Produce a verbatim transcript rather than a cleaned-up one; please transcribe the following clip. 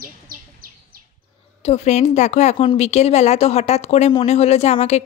তো ফ্রেন্ডস দেখো, এখন বিকেলবেলা, তো হঠাৎ করে মনে হলো যে আমাকে।